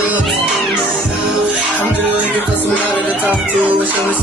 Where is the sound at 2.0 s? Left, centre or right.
Right.